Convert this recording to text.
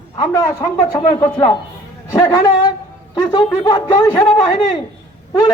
আমরা সংবাদ সম্মেলন করছিলাম, সেখানে কিছু বিপদগামী সেনাবাহিনী।